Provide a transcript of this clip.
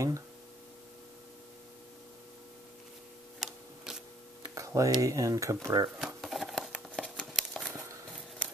Clay and Cabrera.